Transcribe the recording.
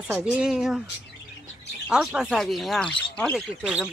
Passarinho. Olha os passarinhos, ó. Olha que coisa.